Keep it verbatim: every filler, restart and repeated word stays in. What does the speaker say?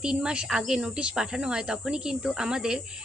তিন মাস আগে নোটিশ পাঠানো হয়, তখনই কিন্তু আমাদের।